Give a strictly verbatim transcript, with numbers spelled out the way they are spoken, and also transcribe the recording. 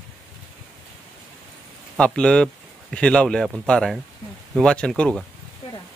आपलं हे लावलंय आपण पारायण, मी वाचन करू का? करा.